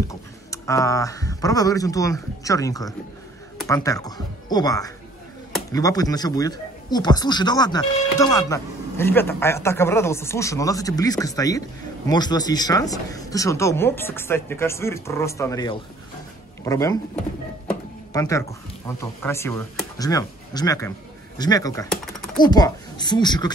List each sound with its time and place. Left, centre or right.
0.1 s speech: centre